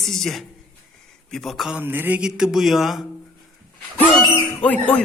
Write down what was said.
Sizce? Bir bakalım nereye gitti bu ya? Oy oy.